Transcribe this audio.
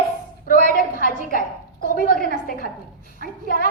Provided भाजी काय, कोबी वगैरे नसते खात मी. आणि त्याला.